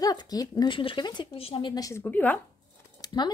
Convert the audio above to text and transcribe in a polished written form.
Dodatki, mieliśmy troszkę więcej, gdzieś nam jedna się zgubiła. Mamy